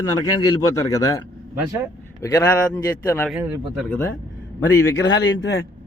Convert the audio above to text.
నరకానికి వెళ్ళిపోతారు కదా భాష, విగ్రహారాధన చేస్తే నరకానికి వెళ్ళిపోతారు కదా. మరి ఈ విగ్రహాలు ఏంటిరా?